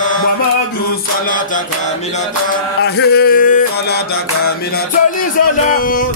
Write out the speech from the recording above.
Muhammadu. Salata kamilata. Ahe. Salata kamilata. Soli sala.